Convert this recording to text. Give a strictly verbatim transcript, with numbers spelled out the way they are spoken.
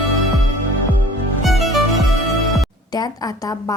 त्यात आता.